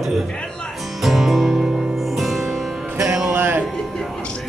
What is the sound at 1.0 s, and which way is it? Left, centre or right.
Music, centre.